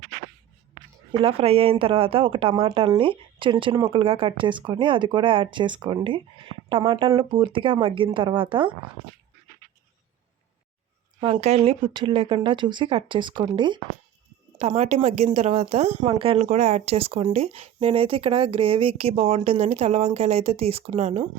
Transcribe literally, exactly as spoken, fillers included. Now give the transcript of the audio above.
ఇలా ఫ్రై అయిన తర్వాత ఒక టమాటాలని చిన్న చిన్న ముక్కలుగా కట్ చేసుకొని అది కూడా యాడ్ చేసుకోండి. టమాటాలను పూర్తిగా మగ్గిన తర్వాత వంకాయల్ని పుచ్చులు లేకుండా చూసి కట్ చేసుకోండి. టమాటీ మగ్గిన తర్వాత వంకాయలను కూడా యాడ్ చేసుకోండి. నేనైతే ఇక్కడ గ్రేవీకి బాగుంటుందని తెల్ల వంకాయలు అయితే తీసుకున్నాను.